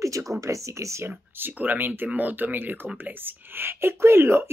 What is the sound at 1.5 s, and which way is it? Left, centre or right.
Speech, right.